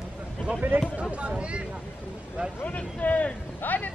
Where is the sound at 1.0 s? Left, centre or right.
Right.